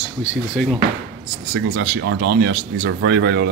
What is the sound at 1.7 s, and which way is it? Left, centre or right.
Speech, right.